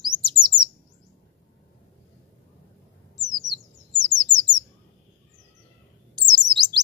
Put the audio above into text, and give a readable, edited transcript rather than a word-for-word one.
(no speech)